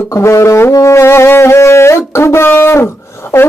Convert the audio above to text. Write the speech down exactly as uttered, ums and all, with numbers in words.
Ekber, Allahu Ekber.